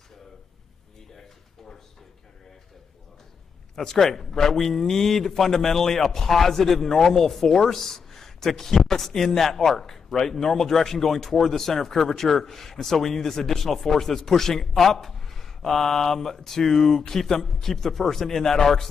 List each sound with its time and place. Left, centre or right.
3.7 s a man's voice: centre